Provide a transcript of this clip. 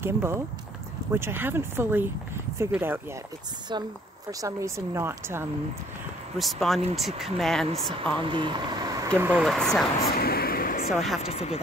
Gimbal, which I haven't fully figured out yet. It's for some reason not responding to commands on the gimbal itself. So I have to figure